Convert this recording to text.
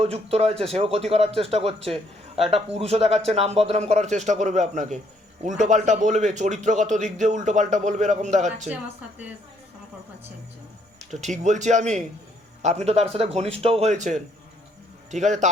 যুক্ত রয়েছে, সেও ক্ষতি করার চেষ্টা করছে। একটা পুরুষও দেখাচ্ছে নাম বদনাম করার চেষ্টা করবে আপনাকে, উল্টো পাল্টা বলবে, চরিত্রগত দিক দিয়ে উল্টো পাল্টা বলবে, এরকম দেখাচ্ছে। আমার সাথে সম্পর্ক আছে একজন। তো ঠিক বলছি আমি? আপনি তো তার সাথে ঘনিষ্ঠও হয়েছেন, ঠিক আছে?